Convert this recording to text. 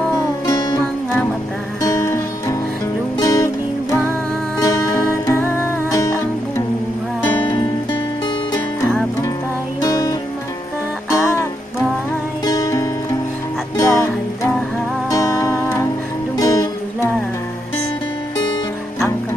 Mga mata, lumiliwanag ang buhay habang tayo'y magkaakbay at dahan-dahang dumudulas ang